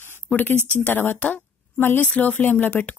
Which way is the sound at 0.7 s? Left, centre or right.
Left.